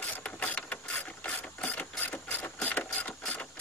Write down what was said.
(no speech)